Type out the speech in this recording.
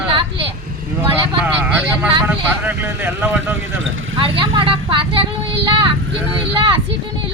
ಹಾಕ್ಲಿ, ಮಳೆ ಬರ್ತೈತೆ, ಎಲ್ಲ ಹಾಕ್ಲಿ. ಪಾತ್ರೆಗಳಿಲ್ಲ, ಎಲ್ಲ ಹೊರಟೋಗಿದ್ದಾವೆ. ಅಡ್ಗೆ ಮಾಡಕ್ ಪಾತ್ರೆಗಳು ಇಲ್ಲ, ಅಕ್ಕಿನೂ ಇಲ್ಲ, ಹಸಿಟುನು ಇಲ್ಲ.